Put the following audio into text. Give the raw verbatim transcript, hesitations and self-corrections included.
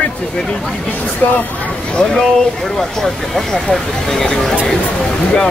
Pictures and then you get your stuff, unload. Where do I park it? Where can I park this thing anywhere near? You got.